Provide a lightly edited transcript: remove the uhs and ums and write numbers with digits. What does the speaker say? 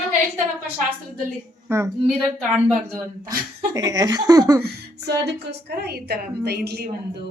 ಹೇಳ್ತಾರಪ್ಪ ಶಾಸ್ತ್ರದಲ್ಲಿ ಮಿರರ್ ಕಾಣ್ಬಾರ್ದು ಅಂತ. ಸೊ ಅದಕ್ಕೋಸ್ಕರ ಈ ತರ ಅಂತ ಇಲ್ಲಿ ಒಂದು.